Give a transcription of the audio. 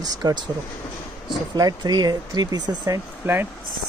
Skirts வரும். So flat three pieces set flat.